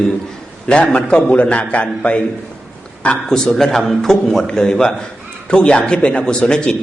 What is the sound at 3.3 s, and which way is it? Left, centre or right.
Speech, centre.